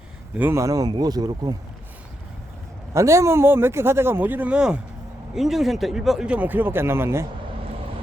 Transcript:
너무 많으면 무거워서 그렇고, 안 되면 뭐 몇 개 가다가 모자르면 인증센터 1.5km 밖에 안 남았네.